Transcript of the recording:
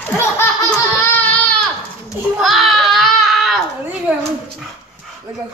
Leave him. Let go.